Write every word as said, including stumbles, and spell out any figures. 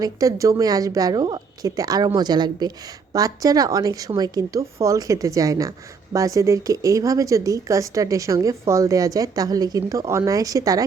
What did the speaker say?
অনেকটা জমে আসবে, আরও খেতে আরও মজা লাগবে। বাচ্চারা অনেক সময় কিন্তু ফল খেতে চায় না, বাচ্চাদেরকে এইভাবে যদি কাস্টার্ডের সঙ্গে ফল দেওয়া যায় তাহলে কিন্তু অনায়াসে তারা।